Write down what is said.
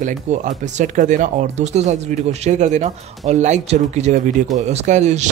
को आप सेट कर देना और दोस्तों के साथ इस वीडियो को शेयर कर देना और लाइक जरूर कीजिएगा वीडियो को। उसका।